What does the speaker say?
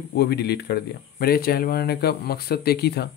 वो भी डिलीट कर दिया। मेरे चैनल बनाने का मकसद एक ही था।